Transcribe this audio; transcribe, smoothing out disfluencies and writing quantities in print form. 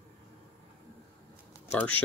Barcia.